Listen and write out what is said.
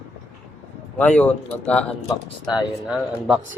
Ngayon, mag-unbox tayo ng unboxing.